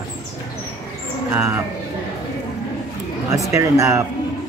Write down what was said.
Fair enough.